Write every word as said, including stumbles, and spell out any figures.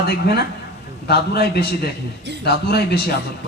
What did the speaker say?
দেখবে না? দাদুরাই বেশি দেখে, দাদুরাই বেশি আদর করে।